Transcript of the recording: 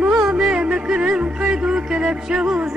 Mamê min kirin qeyd û kelepçe û.